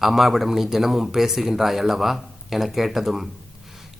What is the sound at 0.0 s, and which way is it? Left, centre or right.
Speech, centre.